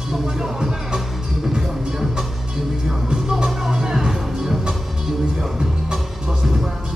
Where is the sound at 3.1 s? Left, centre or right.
Right.